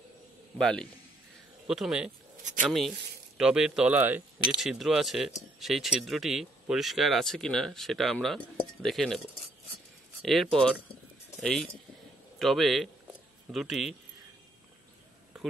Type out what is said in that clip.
বালি। প্রথমে আমি টবের তলায় যে ছিদ্র আছে সেই ছিদ্রটি পরিষ্কার আছে কিনা সেটা আমরা দেখে নেব। এরপর এই টবে দুটি।